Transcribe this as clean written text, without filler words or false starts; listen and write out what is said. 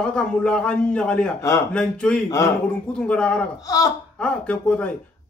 Xa ga mulla xa ɲaxaliya. Nan coyi, nan noxodun kutu ngara xaraga. Ke kota yi.